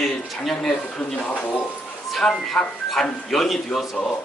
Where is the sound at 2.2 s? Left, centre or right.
Centre.